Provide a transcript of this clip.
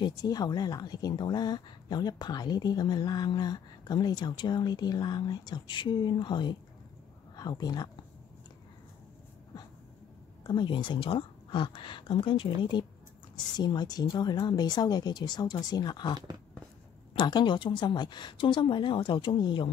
住之後咧，嗱，你見到啦，有一排呢啲咁嘅冷啦，咁你就將呢啲冷咧就穿去後邊啦，咁啊完成咗咯嚇。咁跟住呢啲線位剪咗佢啦，未收嘅記住收咗先啦嚇。嗱，跟住個中心位，中心位咧我就中意用。